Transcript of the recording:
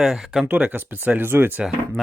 Контора, яка спеціалізується на